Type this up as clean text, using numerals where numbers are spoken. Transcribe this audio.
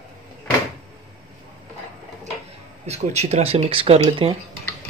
इसको अच्छी तरह से मिक्स कर लेते हैं।